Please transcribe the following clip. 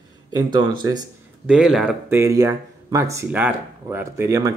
Entonces, de la arteria maxilar o la arteria